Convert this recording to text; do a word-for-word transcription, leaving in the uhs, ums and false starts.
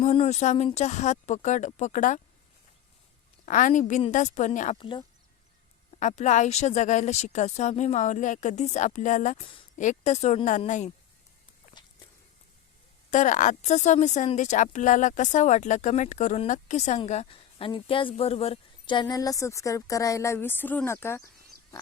म्हणून स्वामींचा हात पकड पकडा आणि बिनधास्तपणे आपलं आपलं आयुष्य जगायला शिका. स्वामी माऊली कधीच आपल्याला एकटं सोडणार नाही. तर आजचा स्वामी संदेश आपल्याला कसा वाटला कमेंट करून नक्की सांगा आणि त्याचबरोबर चॅनलला सबस्क्राईब करायला विसरू नका.